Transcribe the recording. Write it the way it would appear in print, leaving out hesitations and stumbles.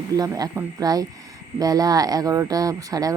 উঠলাম। এখন প্রায় বেলা 11টা 11:30।